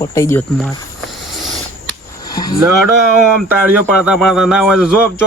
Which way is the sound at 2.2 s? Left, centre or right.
Centre.